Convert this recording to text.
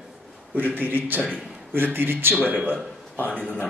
ഒരു തിരിച്ചടി, ഒരു തിരിച്ചുവരവ് ആണിന്ന്.